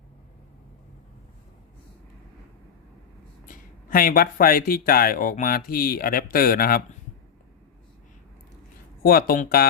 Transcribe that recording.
ให้วัดไฟที่จ่ายออกมาที่อะแดปเตอร์นะครับ ขั้วตรงกลาง